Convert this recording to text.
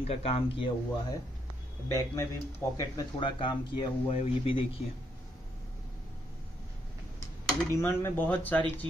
का काम किया हुआ है। बैक में भी पॉकेट में थोड़ा काम किया हुआ है, ये भी देखिए। अभी डिमांड में बहुत सारी चीज।